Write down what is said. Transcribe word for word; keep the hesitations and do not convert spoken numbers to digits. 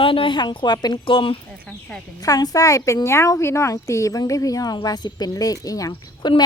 อหน่วยหางขวาเป็นกลม เออข้างซ้ายเป็น ข้างซ้ายเป็นยาวพี่น้องตีเบิ่งได้อพี่น้องว่าสิเป็นเลขอีหยังคุณแม่